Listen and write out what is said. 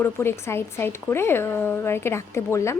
ওপর এক side side করে আর কি রাখতে বললাম।